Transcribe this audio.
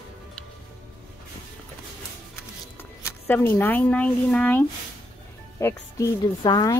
$79.99. XD Design.